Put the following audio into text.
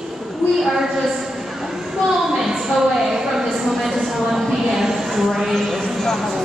We are just moments away from this momentous Olympian parade.